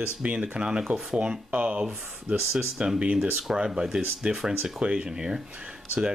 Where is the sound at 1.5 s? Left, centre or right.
Right.